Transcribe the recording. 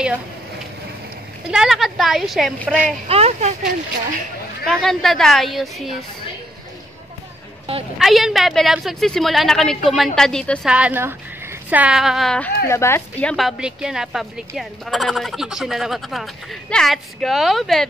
Naglalakad tayo, syempre. Ah, kakanta. Kakanta tayo, sis. Ayun, Bebe Loves, magsisimula na kami kumanta dito sa ano, sa labas. Yan, public yan ha, public yan. Baka naman issue na naman pa. Let's go, Bebe.